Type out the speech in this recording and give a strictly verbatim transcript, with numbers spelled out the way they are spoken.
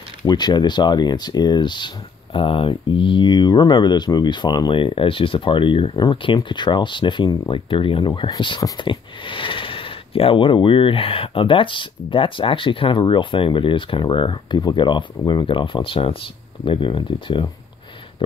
which uh, this audience is, uh, you remember those movies fondly as just a part of your... Remember Kim Cattrall sniffing like dirty underwear or something? Yeah, what a weird... Uh, that's, that's actually kind of a real thing, but it is kind of rare. People get off, women get off on scents. Maybe men do too. There